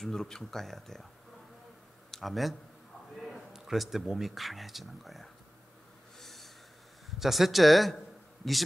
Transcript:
기준으로 평가해야 돼요. 아멘. 그랬을 때 몸이 강해지는 거예요. 자, 셋째,